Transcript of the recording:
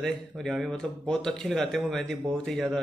और यहाँ भी मतलब बहुत अच्छी लगाते हैं वो मेहंदी, बहुत ही ज़्यादा।